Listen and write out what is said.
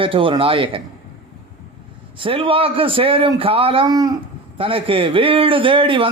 ஒரு நாயகன். செல்வாக்கு சேரும் காலம் தனக்கு வீடு தேடி.